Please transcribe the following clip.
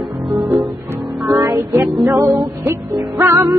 I get no kick from